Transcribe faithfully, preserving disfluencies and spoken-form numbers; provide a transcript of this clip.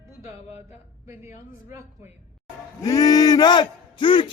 Bu davada beni yalnız bırakmayın. Dinet Türk.